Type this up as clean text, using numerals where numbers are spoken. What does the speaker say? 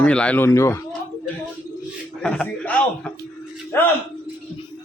มีหลายรุ่นอยู่ เอา เริ่ม